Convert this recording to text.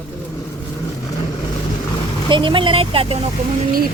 त्यांनी म्हणलं नाहीत का तो नको म्हणून मी.